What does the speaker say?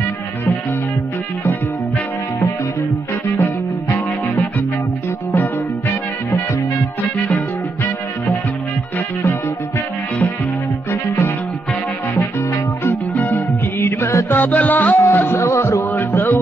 ኪድ መጣ በላ ዘወርወር።